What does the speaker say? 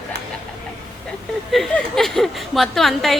మొత్తం అంతా.